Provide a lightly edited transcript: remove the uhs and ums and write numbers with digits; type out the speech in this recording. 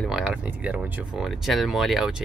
اللي ما يعرفني تقدرون تشوفون ال channel مالي أو.